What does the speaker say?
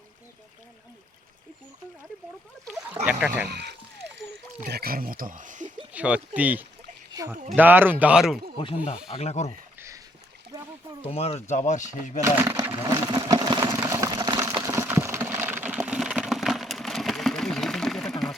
একটা ঠ্যাং। দেখার মতো। সত্যি দারুণ দারুণ। হোসেনদা, আগলা করো। তোমার যাবার শেষ বেলা। এইখান থেকে একটা।